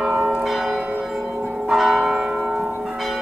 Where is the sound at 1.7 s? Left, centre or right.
Centre.